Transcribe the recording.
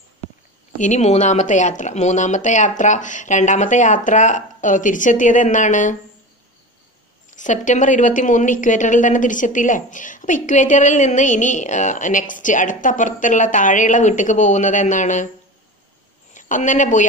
ഇനി മൂന്നാമത്തെ യാത്ര. രണ്ടാമത്തെ യാത്ര തിരിച്ചെത്തിയത് എന്നാണ്? സെപ്റ്റംബർ 23-ന് ഇക്വേറ്ററിൽ തന്നെ തിരിച്ചെത്തിയില്ലേ? അപ്പൊ ഇക്വേറ്ററിൽ നിന്ന് ഇനി നെക്സ്റ്റ് അടുത്തപ്പുറത്തുള്ള താഴെയുള്ള വീട്ടിലേക്ക് പോകുന്നത് എന്നാണ്? അന്ന് തന്നെ പോയി.